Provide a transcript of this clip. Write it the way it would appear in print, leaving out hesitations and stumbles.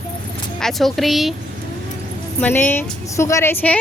આ છોકરી મને શું કરે છે?